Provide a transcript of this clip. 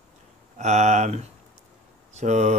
So.